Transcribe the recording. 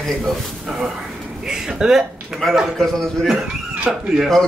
I hate milk. Am I allowed to cuss on this video? Yeah.